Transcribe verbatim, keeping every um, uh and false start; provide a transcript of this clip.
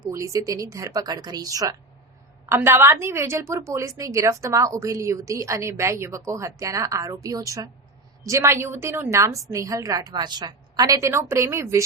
પોલીસે તેની ધરપકડ કરી છે. અમદાવાદની વેજલપુર પોલીસની ગિરફ્તમાં ઉભેલી યુવતી અને બે યુવકો હત્યાના આરોપીઓ છે, જેમાં યુવતીનું નામ સ્નેહલ રાઠવા છે અને તેનો પ્રેમી.